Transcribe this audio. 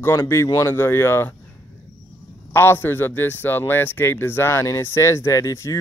Going to be one of the authors of this landscape design, and it says that if you